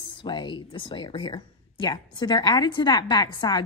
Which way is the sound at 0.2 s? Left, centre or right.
Centre.